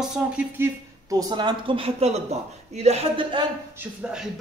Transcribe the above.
كيف كيف توصل عندكم حتى للدار. إلى حد الآن شفنا.